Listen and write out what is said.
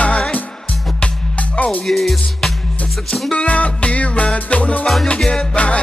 Oh yes, it's a jungle out there, I don't know how you get by.